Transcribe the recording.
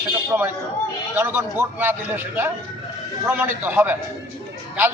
সেটা প্রমাণিত হবে। জনগণ ভোট না দিলে সেটা প্রমাণিত হবে না।